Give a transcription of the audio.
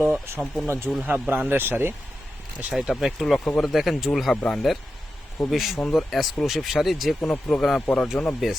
সম্পূর্ণ জুলহা ব্র্যান্ডের শাড়ি। এই শাড়িটা আপনি একটু লক্ষ্য করে দেখেন, জুলহা ব্র্যান্ডের খুবই সুন্দর এক্সক্লুসিভ শাড়ি, যে কোনো প্রোগ্রামে পরার জন্য বেস্ট।